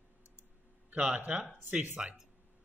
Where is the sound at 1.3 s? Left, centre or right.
Right.